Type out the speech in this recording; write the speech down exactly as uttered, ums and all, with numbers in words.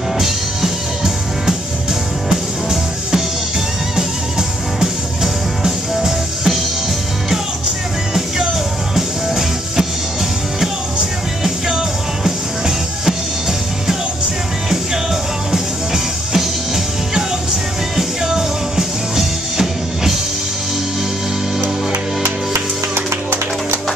Go, Jimmy, go. Go, Jimmy, go. Go, Jimmy, go. Go, Jimmy, go.